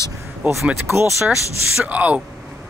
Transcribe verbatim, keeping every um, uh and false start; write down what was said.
Of met crossers. Zo.